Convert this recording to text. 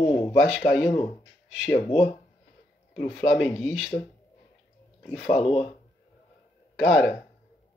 O vascaíno chegou pro flamenguista e falou: cara,